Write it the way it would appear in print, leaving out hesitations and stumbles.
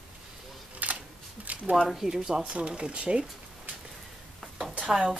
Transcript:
Water heater's also in good shape. Tile